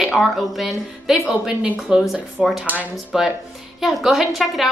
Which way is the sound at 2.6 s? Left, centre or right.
Right.